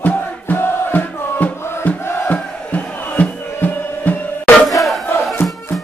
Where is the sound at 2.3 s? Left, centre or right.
Left.